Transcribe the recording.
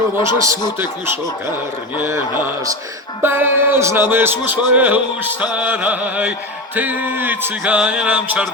Może smutek już ogarnie nas. Bez namysłu swoje usta daj, ty cyganie nam czarny.